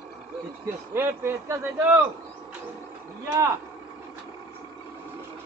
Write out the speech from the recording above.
पेचकस। ए, पेचकस दे दो भैया।